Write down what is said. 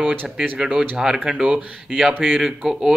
हो, छत्तीसगढ़ हो, झारखंड हो या फिर और।